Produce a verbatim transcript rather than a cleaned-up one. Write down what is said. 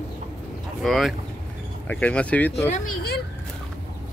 Ay, acá hay más chivitos. Mira, Miguel.